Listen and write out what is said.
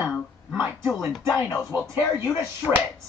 My dueling dinos will tear you to shreds!